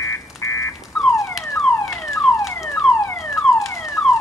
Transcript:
(no speech)